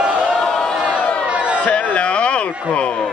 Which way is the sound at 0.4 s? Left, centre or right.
Centre.